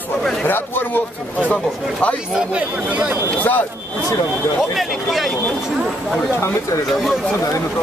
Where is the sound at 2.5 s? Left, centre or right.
Centre.